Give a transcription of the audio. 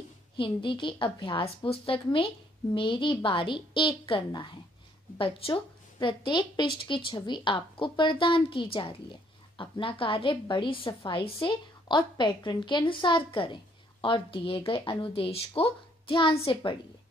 हिंदी की अभ्यास पुस्तक में मेरी बारी एक करना है। बच्चों, प्रत्येक पृष्ठ की छवि आपको प्रदान की जा रही है। अपना कार्य बड़ी सफाई से और पैटर्न के अनुसार करें और दिए गए अनुदेश को ध्यान से पढ़िए।